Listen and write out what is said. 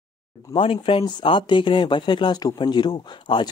Good morning friends, आप देख रहे हैं वाईफाई क्लास 2.0। आज।